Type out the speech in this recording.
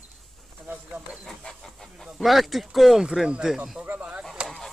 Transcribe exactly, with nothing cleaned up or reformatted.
Wacht, ik kom, vriendin.